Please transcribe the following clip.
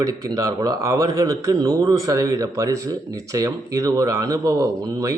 கடைபிடிக்கின்றார்களோ அவர்களுக்கு 100% பரிசு நிச்சயம். இது ஒரு அனுபவ உண்மை.